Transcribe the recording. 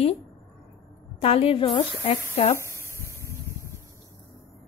তালের রস 1 কাপ।